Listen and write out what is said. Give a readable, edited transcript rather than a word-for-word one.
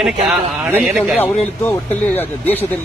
ಏನಕ್ಕೆ ಅಂದ್ರೆ ಅವ್ರು ಹೇಳಿದ್ದು ಒಟ್ಟಲ್ಲಿ ದೇಶದಲ್ಲಿ.